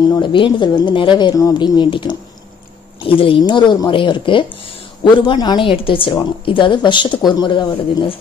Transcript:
என்னோட வேண்டுதல் வந்து நிறைவேறணும் அப்படின்னு வேண்டிக்கணும். இதில் இன்னொரு ஒரு முறையும் இருக்குது. ஒரு ரூபா நாணயம் எடுத்து வச்சிருவாங்க. இது அது வருஷத்துக்கு ஒரு முறை தான் வருது இந்த.